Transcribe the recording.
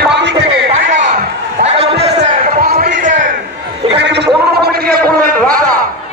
বাঁ দিক থেকে টাইগার, টাইগার উঠে এসেছেন, একটা পাস বাড়িয়েছেন। এখানে কিন্তু কোন রকমে ক্লিয়ার করলেন রাজা।